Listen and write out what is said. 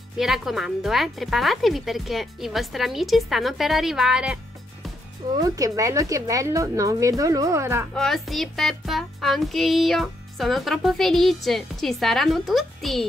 Mi raccomando, preparatevi perché i vostri amici stanno per arrivare. Oh, che bello, che bello, non vedo l'ora. Oh sì, Peppa, anche io. Sono troppo felice, ci saranno tutti.